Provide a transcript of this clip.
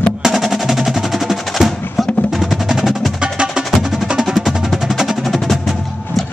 (no speech)